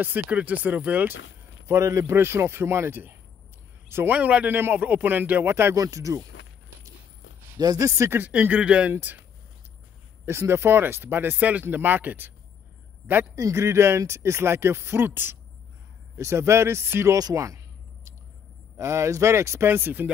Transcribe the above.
Secret is revealed for the liberation of humanity. So when you write the name of the opponent there, what are you going to do? There's this secret ingredient. It's in the forest, but they sell it in the market. That ingredient is like a fruit. It's a very serious one. It's very expensive in the